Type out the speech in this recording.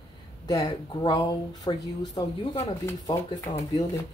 that grow for you. So you're going to be focused on building.